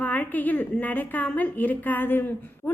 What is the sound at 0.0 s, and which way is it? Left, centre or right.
A woman's voice, left.